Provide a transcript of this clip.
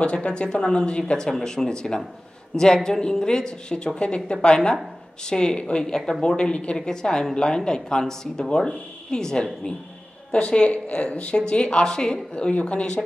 যেটা চেতনানন্দজির কাছে আমরা শুনেছিলাম যে একজন ইংরেজ, সে চোখে দেখতে পায় না, সে ওই একটা বোর্ডে লিখে রেখেছে, I am blind, I can't see the world, please help me. তা সে যে আসে ওই ওখানে এসে।